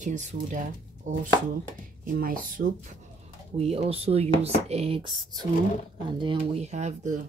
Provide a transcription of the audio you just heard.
Baking soda also in my soup. We also use eggs too, and then we have the